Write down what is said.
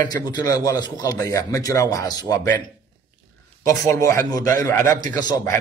Jabuuti waa la isku qaldayaa, ma jiraan waxaas, waa been. Qof walba waxaad moodaa inuu cadaabtii ka soo baxay.